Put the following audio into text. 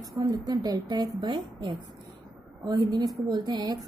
को हम लिखते हैं delta x by x और हिंदी में इसको बोलते हैं एक्स।